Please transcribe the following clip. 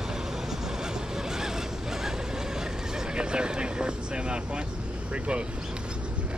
I guess everything's worth the same amount of points. Pretty close.